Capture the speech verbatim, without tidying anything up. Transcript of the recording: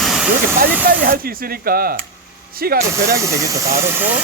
이렇게 빨리빨리 할 수 있으니까 시간이 절약이 되겠죠. 바로 또.